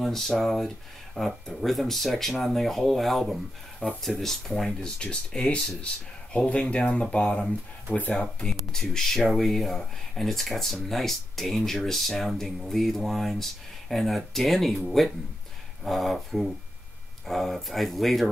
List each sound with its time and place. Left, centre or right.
0.0 s speech: centre
4.9 s speech: centre
8.2 s speech: centre
15.8 s speech: centre